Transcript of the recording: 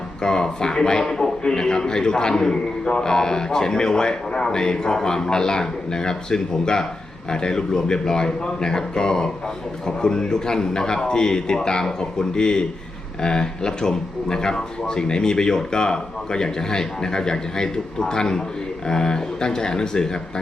ก็ฝากไว้นะครับให้ทุกท่าน เขียนเมลไว้ในข้อความด้านล่างนะครับ ซึ่งผมก็ได้รวบรวมเรียบร้อยนะครับ ก็ขอบคุณทุกท่านนะครับที่ติดตามขอบคุณที่ รับชมนะครับ สิ่งไหนมีประโยชน์ก็อยากจะให้นะครับ อยากจะให้ทุกท่าน ตั้งใจอ่านหนังสือครับ